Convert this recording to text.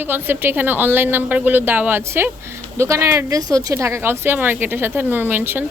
Concept এখানে online নাম্বারগুলো দেওয়া আছে। দোকানের অ্যাড্রেস হচ্ছে ঢাকা গাউসিয়া মার্কেটের সাথে নূর ম্যানশন।